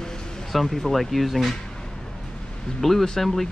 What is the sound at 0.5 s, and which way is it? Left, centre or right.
Speech, centre.